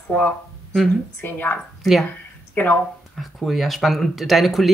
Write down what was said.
Vor 10 Jahren. Ja. Genau. Ach cool, ja, spannend. Und deine Kollegen